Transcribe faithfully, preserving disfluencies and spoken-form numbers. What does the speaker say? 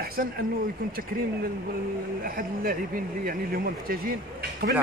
أحسن انه يكون تكريم لأحد اللاعبين اللي يعني اللي هما محتاجين قبل.